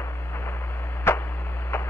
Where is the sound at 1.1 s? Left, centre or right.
Left.